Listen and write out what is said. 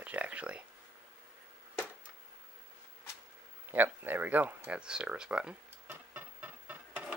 Actually. Yep, there we go. Got the service button.